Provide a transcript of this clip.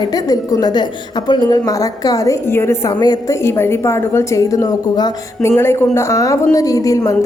നിൽക്കുന്നത്. അപ്പോൾ നിങ്ങൾ മറക്കാതെ ഈ ഒരു സമയത്ത് ഈ വഴിപാടുകൾ ചെയ്തു നോക്കുക. നിങ്ങളെ കൊണ്ട് ആവുന്ന രീതിയിൽ.